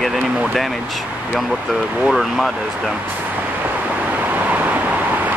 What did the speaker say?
Get any more damage beyond what the water and mud has done.